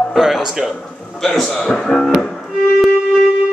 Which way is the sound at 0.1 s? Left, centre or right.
Centre.